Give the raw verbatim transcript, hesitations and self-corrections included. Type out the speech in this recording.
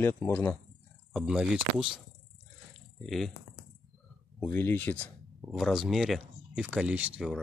Лет можно обновить куст и увеличить в размере и в количестве урожая.